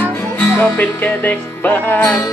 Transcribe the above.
ก็เป็นแค่เด็กบ้าน